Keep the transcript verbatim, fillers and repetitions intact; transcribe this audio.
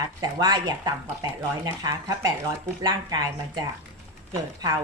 แต่ว่าอย่าต่ำกว่า แปดร้อย นะคะ ถ้า แปดร้อย ปุ๊บร่างกายมันจะ เกิดภาว